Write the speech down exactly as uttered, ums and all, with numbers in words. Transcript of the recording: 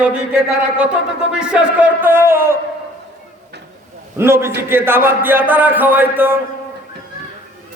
নবীকে তারা কতটুকু বিশ্বাস করত, নবীজিকে দাওয়াত দিয়া তারা খাওয়াইতো।